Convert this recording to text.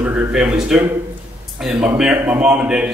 Immigrant families do. And my mom and dad